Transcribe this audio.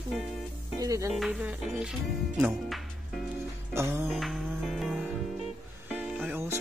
You did a neighbor Alicia? No. I also